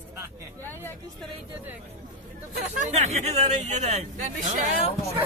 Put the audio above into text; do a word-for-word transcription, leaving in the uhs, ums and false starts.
Já je nějaký starý dědek. Jaký starý dědek? Ten by šel.